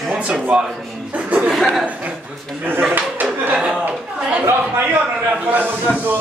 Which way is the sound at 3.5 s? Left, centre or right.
Centre.